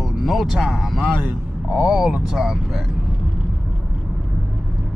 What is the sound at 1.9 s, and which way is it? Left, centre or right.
Speech, centre.